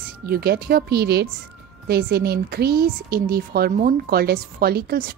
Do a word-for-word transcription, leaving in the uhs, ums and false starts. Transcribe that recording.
You get your periods, there is an increase in the hormone called as follicle.